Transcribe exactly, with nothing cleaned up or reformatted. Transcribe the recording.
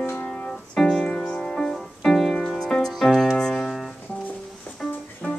(no speech)